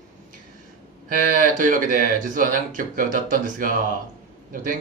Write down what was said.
というわけで、実は何曲か歌ったんですが、でも電